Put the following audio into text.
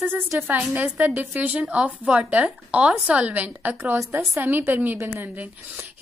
Is defined as the diffusion of water or solvent across the semi-permeable membrane.